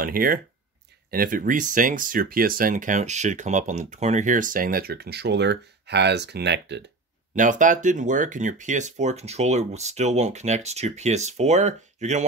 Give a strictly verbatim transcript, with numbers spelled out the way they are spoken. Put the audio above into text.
On here. And if it resyncs, your P S N account should come up on the corner here saying that your controller has connected. Now, if that didn't work and your P S four controller still won't connect to your P S four, you're gonna